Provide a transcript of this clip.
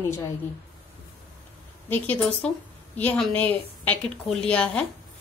जाएगी। देखिए दोस्तों, ये हमने पैकेट खोल लिया है।